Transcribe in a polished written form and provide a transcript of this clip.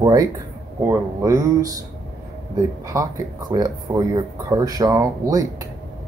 Break or lose the pocket clip for your Kershaw Leek.